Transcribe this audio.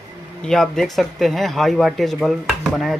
ये आप देख सकते हैं high wattage bulb बनाया।